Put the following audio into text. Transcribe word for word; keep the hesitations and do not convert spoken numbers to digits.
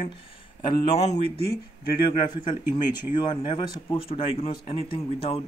Along with the radiographical image. You are never supposed to diagnose anything without.